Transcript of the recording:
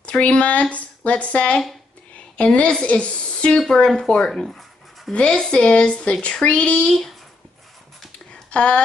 3 months, let's say. And this is super important. This is the Treaty of